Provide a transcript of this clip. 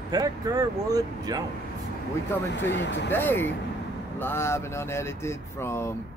Peckerwood Jones. We coming to you today, live and unedited from